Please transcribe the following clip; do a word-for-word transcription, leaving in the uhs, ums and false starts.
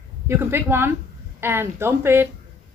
You can pick one and dump it.